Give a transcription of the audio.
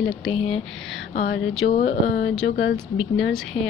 लगते हैं। और जो गर्ल्स बिगनर्स हैं।